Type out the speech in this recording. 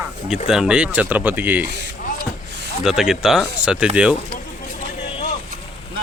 గిత్త అండి, ఛత్రపతికి జత గిత్త సత్యదేవ్.